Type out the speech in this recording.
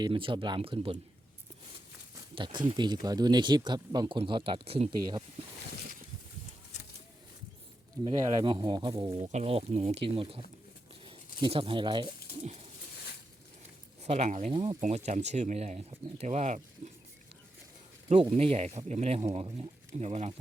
มันชอบลามขึ้นบน ตัดครึ่งปีดีกว่าดูในคลิปครับ บางคนเขาตัดครึ่งปีครับ ไม่ได้อะไรมาห่อครับโอ้โหก็ลอกหนูกินหมดครับ นี่ครับไฮไลท์ ฝรั่งอะไรเนาะผมก็จำชื่อไม่ได้นะครับ แต่ว่า ลูกไม่ใหญ่ครับ ยังไม่ได้ห่อครับเนี่ยเดี๋ยววันหลัง